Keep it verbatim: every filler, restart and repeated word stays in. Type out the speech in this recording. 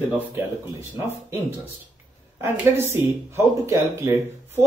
Of calculation of interest. And let us see how to calculate four.